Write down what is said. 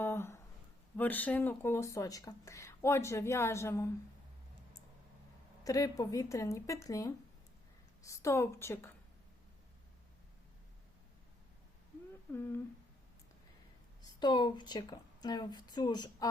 вершину колосочка. Отже, в'яжемо 3 повітряні петлі, стовпчик, стовпчик в цю ж.